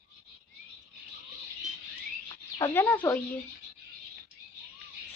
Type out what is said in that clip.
सब जना सोइए।